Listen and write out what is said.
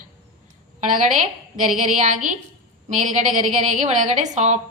ಒಳಗಡೆ ಗರಿಗರಿಯಾಗಿ, ಮೇಲ್ಗಡೆ ಗರಿಗರಿಯಾಗಿ, ಒಳಗಡೆ ಸಾಫ್ಟ್.